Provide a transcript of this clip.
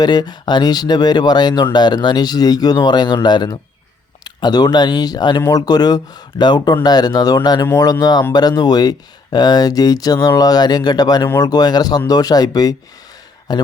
പേര് അനീഷിന്റെ പേര് പറയുന്നുണ്ടായിരുന്നു, അനീഷ് ജയിക്കുമെന്ന് പറയുന്നുണ്ടായിരുന്നു. അതുകൊണ്ട് അനുമോൾക്കൊരു ഡൗട്ടുണ്ടായിരുന്നു. അതുകൊണ്ട് അനുമോളൊന്ന് അമ്പരന്ന് പോയി. ജയിച്ചെന്നുള്ള കാര്യം കേട്ടപ്പോൾ അനുമോൾക്ക് ഭയങ്കര സന്തോഷമായിപ്പോയി.